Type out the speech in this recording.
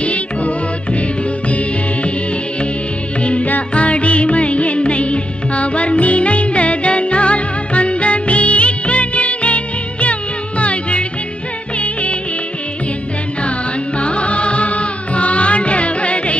போற்றிடுதே. இந்த அடிமை என்னை அவர் நினைந்ததனால் அந்த மீட்பனில் நெஞ்சம் மகிழ்கின்றதே. எந்த ஆன்மா ஆண்டவரை.